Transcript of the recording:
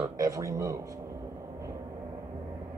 Every move.